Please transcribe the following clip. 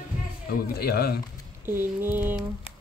Oh, tak payah. Ini.